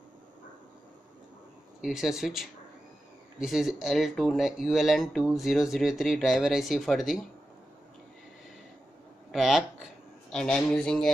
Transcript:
It's a switch. This is ULN2003 driver IC for the triac, and I am using